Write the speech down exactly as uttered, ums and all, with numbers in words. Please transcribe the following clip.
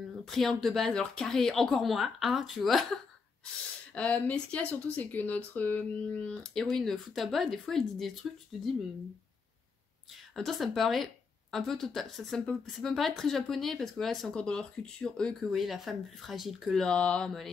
Triangle de base, alors carré encore moins, hein, tu vois. Euh, mais ce qu'il y a surtout, c'est que notre euh, héroïne Futaba, des fois, elle dit des trucs, tu te dis, mais... En même temps, ça me paraît un peu total... Ça, ça, me peut, ça peut me paraître très japonais, parce que voilà, c'est encore dans leur culture, eux, que vous voyez, la femme est plus fragile que l'homme, elle est